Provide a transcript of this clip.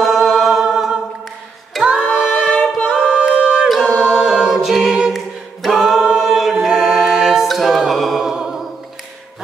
I apologize.